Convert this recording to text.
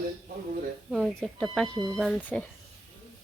ওই যে একটা পাখি বানছে।